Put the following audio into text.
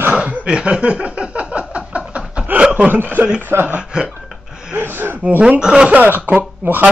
いや、本当にさ、もう本当さ、もう。